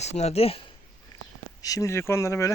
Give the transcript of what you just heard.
Diye. Şimdilik onları böyle.